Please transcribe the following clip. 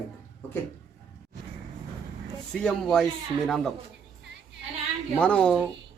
Okay, CM voice మీ నందం. మనం.